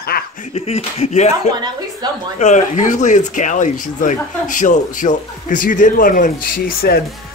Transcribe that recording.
Yeah. Someone, at least someone. Usually it's Callie. She's like, she'll, because you did one when she said.